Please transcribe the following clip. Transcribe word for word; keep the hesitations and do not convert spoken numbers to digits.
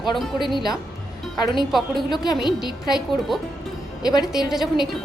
গরম করে নিলাম, কারণ এই পকোড়িগুলোকে আমি ডিপ ফ্রাই করব। এবারে তেলটা যখন একটু